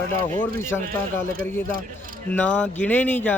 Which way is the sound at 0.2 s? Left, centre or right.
Centre.